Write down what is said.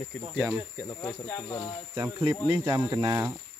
ចាំ គេនៅពេលស្រុកវ័ន ចាំคลิปនេះចាំកណា។